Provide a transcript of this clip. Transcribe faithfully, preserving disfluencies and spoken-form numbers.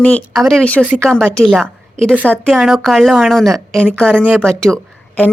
ഇനി അവരെ വിശ്വസിക്കാൻ പറ്റില്ല. ഇത് സത്യമാണോ കള്ളമാണോ എന്ന് എനിക്കറിഞ്ഞേ പറ്റൂ.